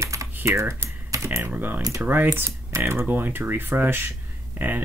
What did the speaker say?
here, and we're going to write, and we're going to refresh, and